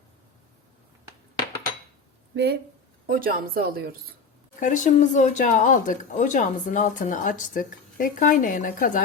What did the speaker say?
Ve ocağımıza alıyoruz. Karışımımızı ocağa aldık. Ocağımızın altını açtık ve kaynayana kadar.